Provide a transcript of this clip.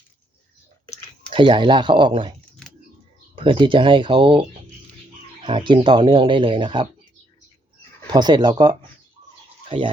ขยายรากเขาออกหน่อย เพื่อที่จะให้เขา หากินต่อเนื่องได้เลยนะครับ พอเสร็จเราก็ ขยาย